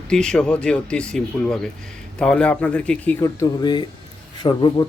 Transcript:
অতি সহজে, অতি সিম্পলভাবে। তাহলে আপনাদেরকে কি করতে হবে? সর্বপ্রথম।